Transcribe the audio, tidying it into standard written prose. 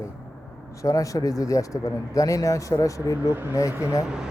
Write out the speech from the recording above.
সরাসরি যদি আসতে পারেন, জানি না সরাসরি লোক নেয় কিনা।